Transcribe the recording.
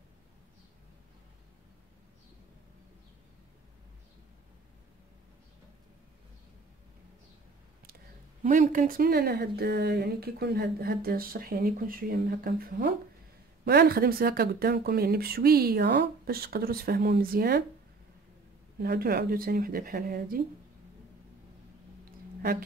المهم كنتمنى أنا هاد يعني كيكون هاد الشرح يعني يكون شوية هكا مفهوم. المهم أنا خدمت هكا قدامكم يعني بشوية باش تقدروا تفهموا مزيان. نعاودو ثاني وحده بحال هادي.